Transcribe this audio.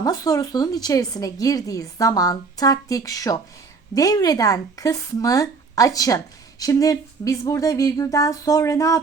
Sorusunun içerisine girdiği zaman taktik şu. Devreden kısmı açın. Şimdi biz burada virgülden sonra ne